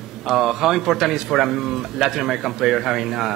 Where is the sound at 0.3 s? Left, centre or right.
Centre.